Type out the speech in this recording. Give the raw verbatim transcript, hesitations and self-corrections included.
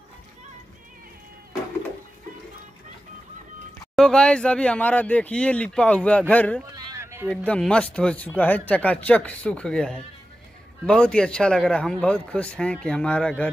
तो गाइस अभी हमारा देखिए लिपा हुआ घर एकदम मस्त हो चुका है, चकाचक सूख गया है, बहुत ही अच्छा लग रहा है। हम बहुत खुश हैं कि हमारा घर।